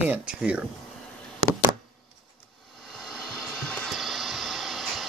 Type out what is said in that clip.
Hint here.